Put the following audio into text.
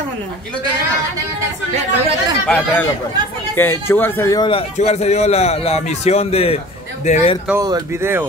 Aquí lo tenemos. Para traerlo, pues. Que Sugar se dio la misión de ver todo el video.